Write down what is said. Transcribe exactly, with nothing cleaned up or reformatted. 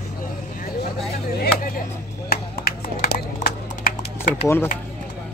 Sir phone.